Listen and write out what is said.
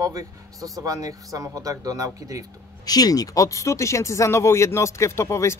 Stosowanych w samochodach do nauki driftu. Silnik od 100 tysięcy za nową jednostkę w topowej.